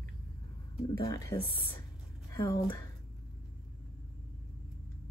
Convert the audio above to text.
That has held.